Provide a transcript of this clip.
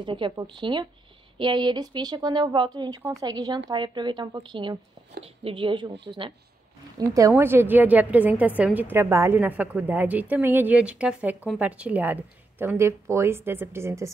Daqui a pouquinho. E aí eles picham, quando eu volto a gente consegue jantar e aproveitar um pouquinho do dia juntos, né? Então, hoje é dia de apresentação de trabalho na faculdade e também é dia de café compartilhado. Então, depois das apresentações